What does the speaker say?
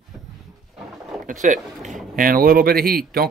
That's it. And a little bit of heat. Don't